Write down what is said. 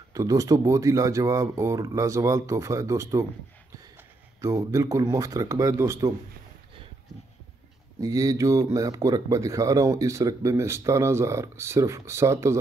तो दोस्तों बहुत ही लाजवाब और लाजवाल तोहफ़ा है दोस्तों। तो बिल्कुल मुफ्त रकबा है दोस्तों। ये जो मैं आपको रकबा दिखा रहा हूँ, इस रकबे में 17,000 सिर्फ 7,000।